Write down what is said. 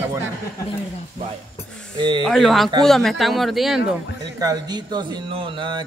Está buena. De verdad. Vaya. Ay, los zancudos me están mordiendo. El caldito, si no, nada.